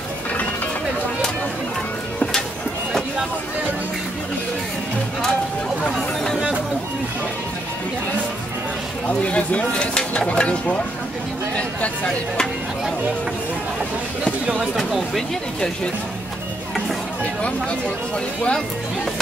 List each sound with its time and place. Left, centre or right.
9.2 s speech: left